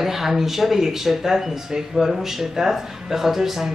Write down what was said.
ولی همیشه به یک شدت نیست، به یک بار اون شدت به خاطر سنگ.